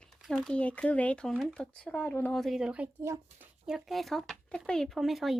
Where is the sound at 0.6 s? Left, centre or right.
Left.